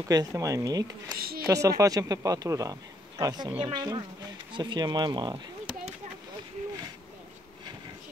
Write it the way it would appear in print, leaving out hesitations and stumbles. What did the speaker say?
Că este mai mic și o să-l facem pe patru rame. Hai să mergem. Să fie mai mare. Uite, aici au fost lupte.